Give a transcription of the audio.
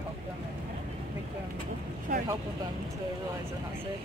Help them and make them, or help with them to realize they're not sick.